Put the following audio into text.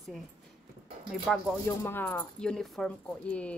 Kasi may bago yung mga uniform ko.